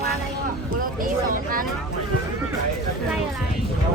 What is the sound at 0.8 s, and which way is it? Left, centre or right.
Speech, right.